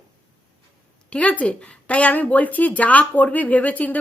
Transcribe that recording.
ঠিক আছে? তাই আমি বলছি, যা করবি ভেবেচিন্তে।